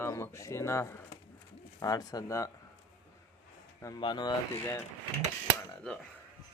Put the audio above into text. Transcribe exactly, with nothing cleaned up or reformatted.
ಮಕ್ಷಿನ ಆಡ್ಸೋದ. ನಮ್ಮ ಭಾನುವಾರ ಇದೆ ಮಾಡೋದು.